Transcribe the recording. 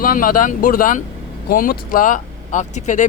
Kullanmadan buradan komutla aktif edebilirsiniz.